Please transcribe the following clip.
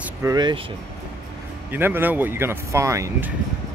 Inspiration. You never know what you're going to find.